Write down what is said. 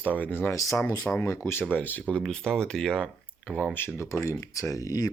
Ставити, не знаю, саму-саму якусь версію. Коли буду ставити, я вам ще доповім це. І